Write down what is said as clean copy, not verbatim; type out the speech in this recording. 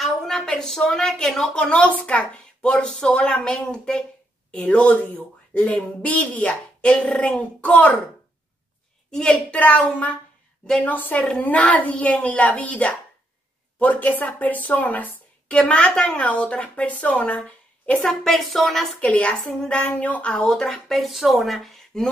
A una persona que no conozcan por solamente el odio, la envidia, el rencor y el trauma de no ser nadie en la vida. Porque esas personas que matan a otras personas, esas personas que le hacen daño a otras personas, no